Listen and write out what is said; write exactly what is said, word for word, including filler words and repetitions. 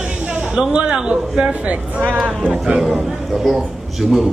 Longola yango perfect. Donc, euh, d'abord, j'aimerais.